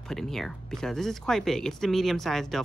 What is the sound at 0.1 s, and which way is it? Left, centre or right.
Speech, centre.